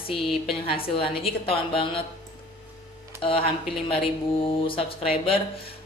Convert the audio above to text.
Si penghasilannya. Jadi ketahuan banget hampir 5.000 subscriber.